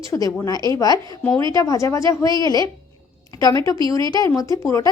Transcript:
কিছু দেবো না। এইবার মৌরিটা ভাজা ভাজা হয়ে গেলে টমেটো পিউরিটা এর মধ্যে পুরোটা।